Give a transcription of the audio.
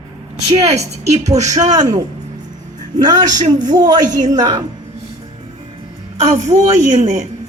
Честь і пошану нашим воїнам. А воїни.